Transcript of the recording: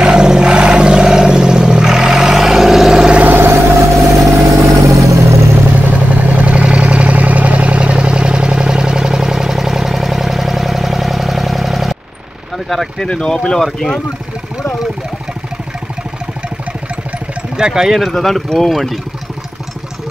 അത് correct നോബിലെ working. ഞാൻ കൈ എൻ്റെ അടുത്ത് അതാണ്ട് പോകും വണ്ടി.